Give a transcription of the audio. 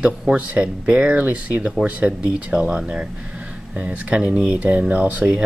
The horse head, barely see the horse head detail on there. It's kind of neat. And also you